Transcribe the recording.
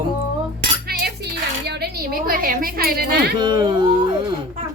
ให้ FC อย่างเดียวได้นี่ไม่เคยแถมให้ใครเลยนะ อืม